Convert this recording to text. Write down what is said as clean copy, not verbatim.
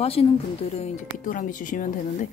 하시는 분들은 이제 귀뚜라미 주시면 되는데.